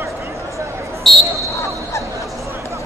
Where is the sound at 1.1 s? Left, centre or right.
Centre.